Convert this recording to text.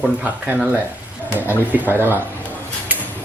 คนผักแค่นั้นแหละเนี่ยอันนี้ปิดไฟได้ละ